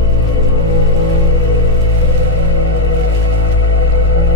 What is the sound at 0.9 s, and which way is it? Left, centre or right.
Music, left.